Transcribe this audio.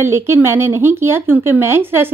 लेकिन मैंने नहीं किया क्योंकि मैं इस रेसिपी